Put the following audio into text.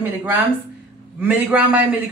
Milligrams, milligram by milligram.